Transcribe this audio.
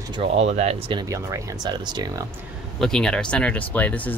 Control, all of that is going to be on the right-hand side of the steering wheel. Looking at our center display, this is